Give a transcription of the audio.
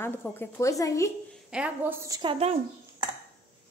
Qualquer coisa aí é a gosto de cada um.